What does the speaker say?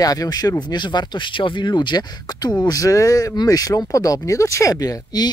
Pojawią się również wartościowi ludzie, którzy myślą podobnie do ciebie. I